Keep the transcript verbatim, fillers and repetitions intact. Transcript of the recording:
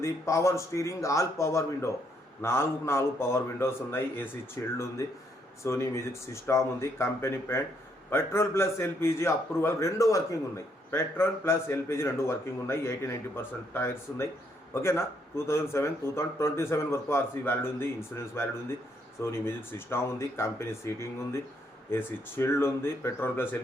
Power steering, all power window, నాలుగు నాలుగు power Windows ఉన్నాయి. ఏసీ చిల్డ్ ఉంది. Sony music system ఉంది. Company paint, petrol plus L P G approval, రెండు working ఉన్నాయి. Petrol plus LPG రెండు వర్కింగ్ ఉన్నాయి. Eighty ninety percent tyres ఉన్నాయి, ఓకేనా? Two thousand seven, two thousand twenty seven వరకు ఆర్సీ వ్యాలిడ్ ఉంది, ఇన్సూరెన్స్ వ్యాలిడ్ ఉంది. Sony music system ఉంది, కంపెనీ సీటింగ్ ఉంది, ఏసీ చిల్డ్ ఉంది, పెట్రోల్ ప్లస్.